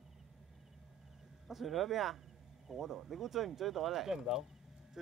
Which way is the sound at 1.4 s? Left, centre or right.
Centre.